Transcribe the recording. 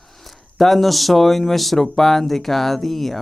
Danos hoy nuestro pan de cada día.